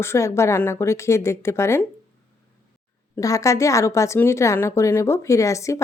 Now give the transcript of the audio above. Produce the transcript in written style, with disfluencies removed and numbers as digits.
অবশ্যই একবার রান্না করে খেয়ে দেখতে পারেন। ঢাকা দিয়ে আরও 5 মিনিট রান্না করে নেব। ফিরে আসছি।